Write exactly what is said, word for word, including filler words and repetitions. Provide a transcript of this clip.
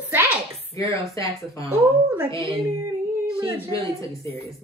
Sax. Girl, saxophone. Ooh, like and she really took it seriously.